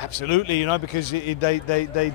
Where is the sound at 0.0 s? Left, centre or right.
Left.